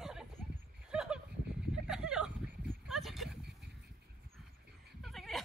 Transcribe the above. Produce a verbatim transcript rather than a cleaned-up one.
헷갈려. 아, 잠깐. 선생님.